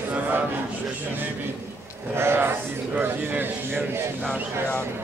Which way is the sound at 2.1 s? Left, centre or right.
Right.